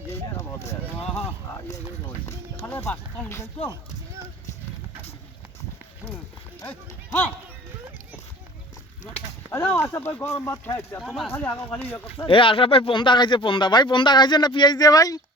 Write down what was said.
গরম ভাত খাইছে তোমার খালি আগো খালি ইয়ে করছে। এ আশা ভাই পন্দা খাইছে, পন্দা ভাই, পন্দা খাইছে না পেঁয়াজ দিয়ে ভাই?